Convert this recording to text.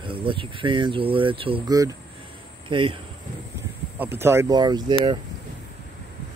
Electric fans, all of that's all good. Okay, upper tie bar is there.